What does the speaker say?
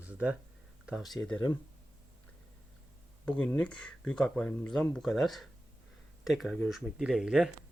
Da tavsiye ederim. Bugünlük büyük akvaryumumuzdan bu kadar. Tekrar görüşmek dileğiyle.